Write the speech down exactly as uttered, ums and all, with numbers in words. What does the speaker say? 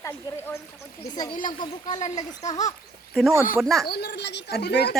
Bisag ilang pabukalan lagi sa kaha. Tinuod pod na. Honor lagi to. Advertise.